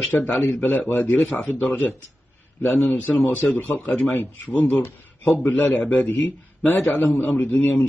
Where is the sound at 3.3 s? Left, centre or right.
Left.